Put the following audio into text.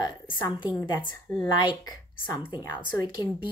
something that's like something else. So it can be